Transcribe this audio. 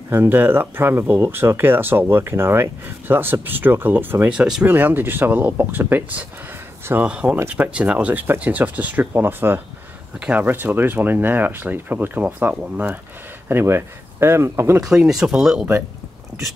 And that primer bulb looks okay, that's all working alright. So that's a stroke of luck for me. So it's really handy just to have a little box of bits. So I wasn't expecting that. I was expecting to have to strip one off a carburettor, but there is one in there actually. It's probably come off that one there. Anyway, I'm going to clean this up a little bit, just